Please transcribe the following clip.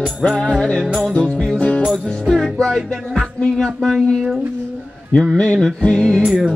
Riding on those wheels, it was a spirit ride that knocked me off my heels. You made me feel.